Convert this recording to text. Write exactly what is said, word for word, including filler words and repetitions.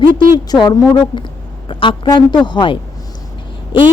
প্রভৃতির চর্মরোগ আক্রান্ত হয়। এই।